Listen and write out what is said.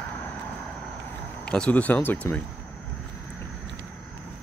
That's what this sounds like to me.